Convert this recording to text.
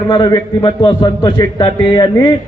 करणारं व्यक्तिमत्व संतोष टाटे यांनी.